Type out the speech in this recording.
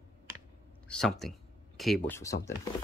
Something. Cables for something.